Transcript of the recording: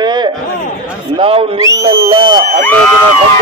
ನಾವು ನಿಲ್ಲಲ್ಲ ಅನ್ನೋದನ್ನ.